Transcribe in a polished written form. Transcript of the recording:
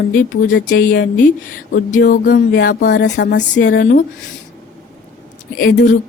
పూజ చేయండి. ఉద్యోగం, వ్యాపార సమస్యలను ఎదురు.